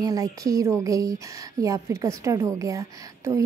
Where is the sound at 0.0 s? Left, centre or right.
Centre.